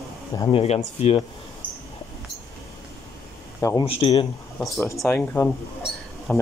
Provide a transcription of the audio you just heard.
Wir haben hier ganz viel herumstehen, was wir euch zeigen können. Haben